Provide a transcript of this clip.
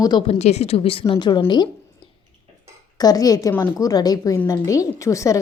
మూత ఓపెన్ చేసి చూపిస్తున్నాను చూడండి. కర్రీ అయితే మనకు రెడీ అయిపోయిందండి. చూసారు.